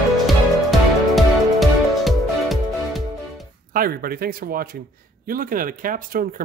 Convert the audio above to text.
Hi everybody, thanks for watching. You're looking at a Capstone